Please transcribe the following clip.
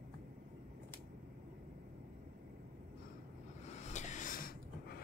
(no speech)